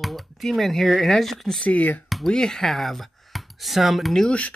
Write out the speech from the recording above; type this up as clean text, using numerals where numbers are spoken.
D-Man here, and as you can see, we have some new